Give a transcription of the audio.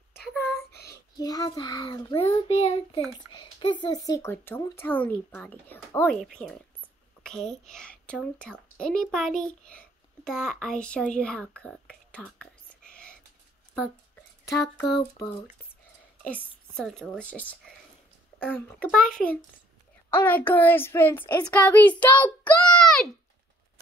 Ta-da! You have to have a little bit of this. This is a secret. Don't tell anybody or your parents, okay? Don't tell anybody that I showed you how to cook tacos. But taco boats is so delicious. Goodbye, friends. Oh my goodness, friends, it's gonna be so good!